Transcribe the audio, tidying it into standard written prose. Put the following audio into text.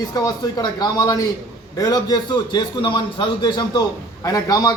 తీసుకువస్తూ ఇక్కడ గ్రామాలని డెవలప్ చేస్తూ చేసుకుందామని సదుద్దేశంతో ఆయన గ్రామ.